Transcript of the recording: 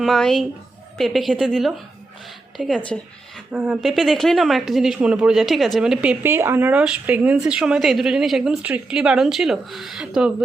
মাই পেঁপে খেতে দিল, ঠিক আছে। পেঁপে দেখলেই না আমার একটা জিনিস মনে পড়ে যায়, ঠিক আছে, মানে পেঁপে, আনারস প্রেগনেন্সির সময় তো এই দুটো জিনিস একদম স্ট্রিক্টলি বারণ ছিল। তো।